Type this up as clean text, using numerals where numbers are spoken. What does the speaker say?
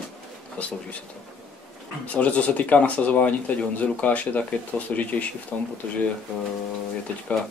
Zaslouží si to. Samozřejmě, co se týká nasazování teď Honzy Lukáše, tak je to složitější v tom, protože je teďka